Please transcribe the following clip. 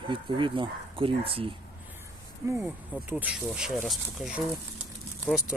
Відповідно, корінці. Ну, а тут що, ще раз покажу. Просто.